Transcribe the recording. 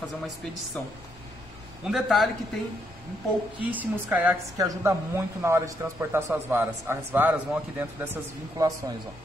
Fazer uma expedição. Um detalhe que tem em pouquíssimos caiaques que ajuda muito na hora de transportar suas varas. As varas vão aqui dentro dessas vinculações, ó.